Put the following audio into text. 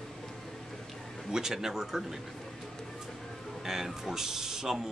Which had never occurred to me before. And for someone